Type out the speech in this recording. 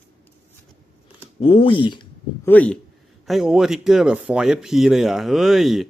อุ้ย เฮ้ย ให้ over trigger แบบ foil SP เลยเหรอ่ะ เฮ้ย